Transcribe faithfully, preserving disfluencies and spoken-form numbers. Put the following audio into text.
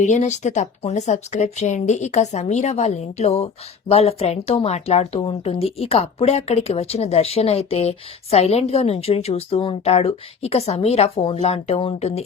Video నచ్చితే తప్పకుండా subscribe చేయండి. ఇక సమీర వాళ్ళ ఇంట్లో వాళ్ళ ఫ్రెండ్తో మాట్లాడుతూ ఉంటుంది. ఇక అప్పుడే అక్కడికి వచ్చిన దర్శన్ అయితే సైలెంట్గా నుంచుని చూస్తూ ఉంటాడు. ఇక సమీర ఫోన్లో అంటూ ఉంటుంది.